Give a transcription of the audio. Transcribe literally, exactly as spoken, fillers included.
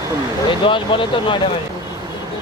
এই দশ বলে তো নয়টা মারি।